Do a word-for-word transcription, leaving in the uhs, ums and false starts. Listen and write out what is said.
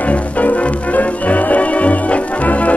(no speech)